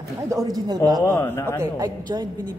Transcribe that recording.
Ay, the original ba ako? Oo, na ano. Okay, I joined Binibining.